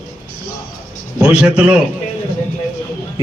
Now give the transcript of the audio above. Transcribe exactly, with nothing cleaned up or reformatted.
భవిష్యత్తులో.